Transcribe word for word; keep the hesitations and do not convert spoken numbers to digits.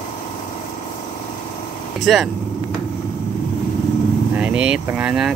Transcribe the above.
Action. Nah, ini tengahnya.